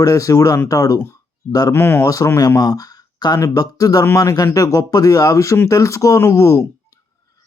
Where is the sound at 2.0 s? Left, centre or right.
Left.